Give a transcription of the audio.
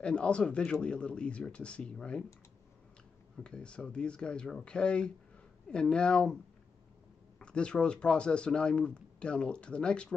And also visually a little easier to see, right? Okay, so these guys are okay. And now this row is processed, so now I move down to the next